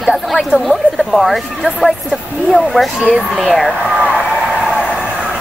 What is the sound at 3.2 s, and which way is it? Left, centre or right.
Speech, centre.